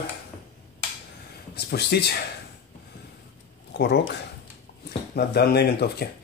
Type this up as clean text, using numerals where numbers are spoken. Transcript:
Спустить курок на данной винтовке.